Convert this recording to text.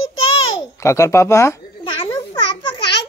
काकर पापा हा? दानू पापा काय?